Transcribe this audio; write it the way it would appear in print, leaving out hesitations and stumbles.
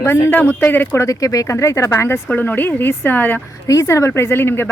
ಬಂದ ಮುತ್ತೈದರಿಗೆ ಕೊಡೋದಕ್ಕೆ ಬೇಕಂದ್ರೆ ಈ ಥರ ಬ್ಯಾಂಗಲ್ಸ್ಗಳು ನೋಡಿ, ರೀಸನಬಲ್ ಪ್ರೈಸಲ್ಲಿ ನಿಮಗೆ.